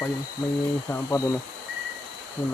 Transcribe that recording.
Pa yun. May saan pa doon. Oh.